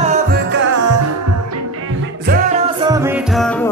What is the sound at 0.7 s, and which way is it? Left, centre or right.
Music, right.